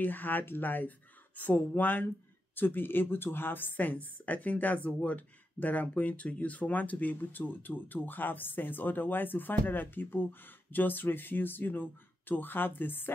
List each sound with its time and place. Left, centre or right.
0.0 s speech: left